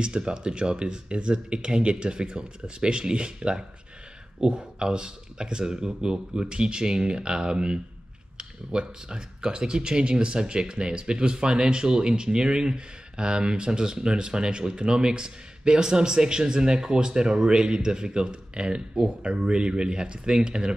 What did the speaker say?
About the job is that it can get difficult, especially like, oh, I was, like I said, we were teaching, gosh, they keep changing the subject names, but it was financial engineering, sometimes known as financial economics. There are some sections in that course that are really difficult, and oh, I really, really have to think. And then